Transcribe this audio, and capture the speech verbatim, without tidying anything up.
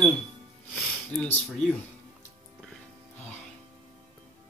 Do this for you.